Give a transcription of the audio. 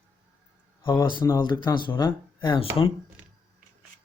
Havasını aldıktan sonra en son.